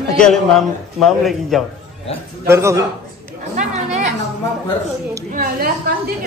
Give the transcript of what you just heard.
Oke, mam lagi hijau. Baru kau. Kan aneh. Lah kan.